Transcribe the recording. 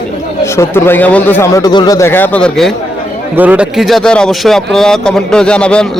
70 ভাইঙ্গা বলতেছে। আমরা একটু গরুটা দেখাই আপনাদেরকে। গরুটা কি জাতের অবশ্যই আপনারা কমেন্ট করে জানাবেন।